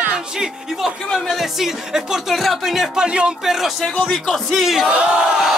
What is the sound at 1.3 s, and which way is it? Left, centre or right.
Music, centre.